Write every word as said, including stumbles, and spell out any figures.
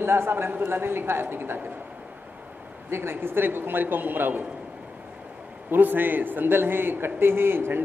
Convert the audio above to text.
साहब रहमतुल्लाह ने लिखा है अपनी किताब के अंदर। देख रहे हैं किस तरह हमारी कौम गुमराह हुई। उर्स हैं, संदल हैं, कट्टे हैं, झंडे।